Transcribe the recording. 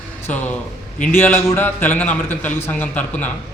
So ఇండియాలో కూడా Telangana American Telugu సంఘం తరపున.